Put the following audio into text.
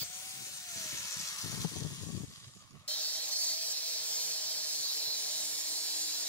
(no speech)